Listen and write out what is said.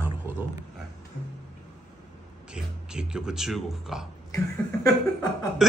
なるほど。結局中国か。で。